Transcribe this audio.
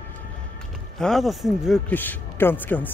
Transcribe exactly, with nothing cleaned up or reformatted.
Ja, das sind wirklich ganz, ganz